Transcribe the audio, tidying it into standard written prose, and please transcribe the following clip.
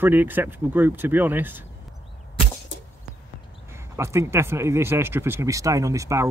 Pretty acceptable group, to be honest. I think definitely this airstrip is going to be staying on this barrel.